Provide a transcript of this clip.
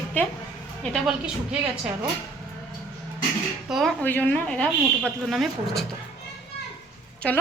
এটা বল কি শুকিয়ে গেছে আরও, তো ওই জন্য এরা মোটু পাতলু নামে পরিচিত। চলো।